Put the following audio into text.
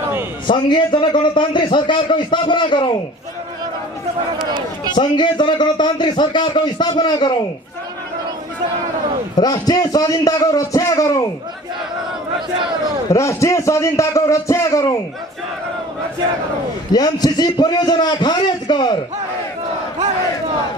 संघीय जनगणतान्त्रिक सरकारको स्थापना गरौँ। संघीय जनगणतान्त्रिक सरकारको स्थापना गरौँ। राष्ट्रिय स्वाधीनताको रक्षा गरौँ। राष्ट्रिय स्वाधीनताको रक्षा गरौँ। एमसीसी परियोजना खारेज गर।